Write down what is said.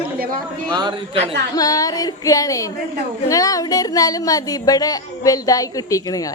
മാറിയിരിക്കാണേ. നിങ്ങൾ അവിടെ ഇരുന്നാലും മതി, ഇവിടെ വലുതായി കിട്ടിക്കണ് നിങ്ങളെ.